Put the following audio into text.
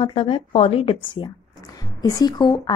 मतलब है पॉलीडिप्सिया। इसी को